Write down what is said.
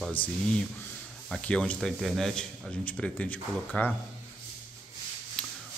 Sozinho. Aqui é onde está a internet, a gente pretende colocar.